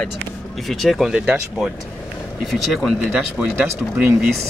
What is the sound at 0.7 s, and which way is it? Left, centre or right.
Speech, centre.